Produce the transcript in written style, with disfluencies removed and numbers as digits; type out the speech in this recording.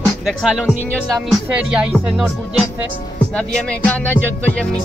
Deja a los niños en la miseria y se enorgullece. Nadie me gana, yo estoy en mi